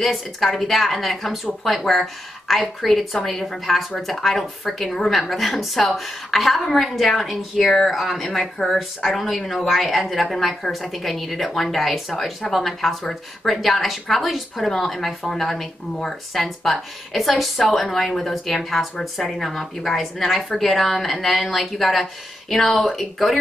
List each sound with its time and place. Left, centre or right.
0.0 s a woman's voice: centre